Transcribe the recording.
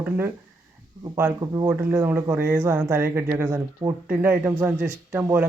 പാൽക്കുപ്പി ബോട്ടിൽ നമ്മൾ കുറേ സാധനം തലയിൽ കെട്ടിയേക്കുന്ന സാധനം, പൊട്ടിന്റെ ഐറ്റംസ് ആണെന്ന് വെച്ചാൽ ഇഷ്ടം പോലെ.